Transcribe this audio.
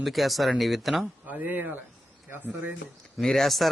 ముందుకేస్తారండి ఈ విత్తనం? అదే వేయాలి. వేస్తారేంది? మీరు వేస్తారా?